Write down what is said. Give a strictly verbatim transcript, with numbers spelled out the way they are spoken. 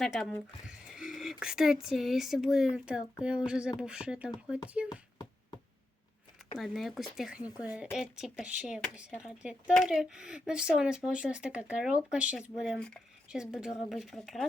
Кому. Кстати, если будет так, я уже забув, що я там хотів. Ладно, якусь техніку, я, я типа ще якусь аудиторію. Ну все, у нас получилась така коробка. Сейчас будем, сейчас буду робити прикраси.